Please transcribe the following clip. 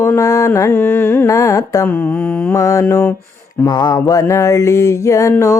ನಾನಣ್ಣ ತಮ್ಮನು ಮಾವನಳಿಯನು.